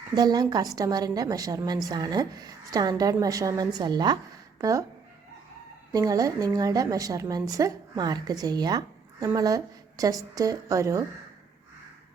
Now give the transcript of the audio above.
ഇതെല്ലാം കസ്റ്റമറിന്റെ മെഷർമെൻറ്റ്സ് ആണ്, standard measurements അല്ല. അപ്പോൾ നിങ്ങൾ നിങ്ങളുടെ മെഷർമെൻറ്റ്സ് മാർക്ക് ചെയ്യുക. നമ്മൾ ചെസ്റ്റ് ഒരു